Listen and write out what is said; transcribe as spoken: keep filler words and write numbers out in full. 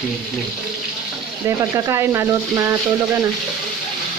Dahil pagkakain, malut matulog ka na.